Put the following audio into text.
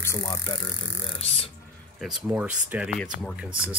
A lot better than this. It's more steady, it's more consistent.